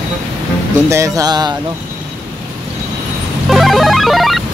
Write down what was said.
Doon tayo sa ano.